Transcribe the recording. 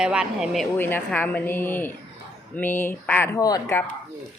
วัดให้แม่อุ้ยนะคะมื้อนี้ มีปลาทอดกับ